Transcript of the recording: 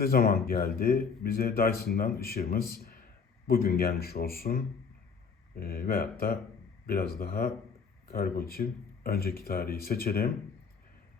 Ne zaman geldi? Bize Dyson'dan ışığımız bugün gelmiş olsun. Veyahut da biraz daha kargo için önceki tarihi seçelim.